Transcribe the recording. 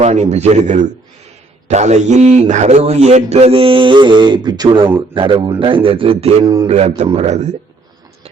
பிச்சை எடுக்கிறது. தலையில் நரவு ஏற்றதே பிச்சுணவு. நரவுன்னா இந்த இடத்துல தேன் அர்த்தம் வராது.